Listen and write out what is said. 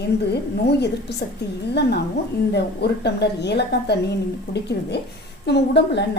சேர்ந்து நோய் எதிர்ப்பு சக்தி இல்லைன்னாலும் இந்த ஒரு டம்ளர் ஏலக்காய் தண்ணியை நீங்கள் குடிக்கிறது நம்ம உடம்புல.